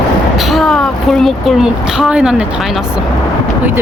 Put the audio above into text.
다 골목골목 다 해놨네, 다 해놨어.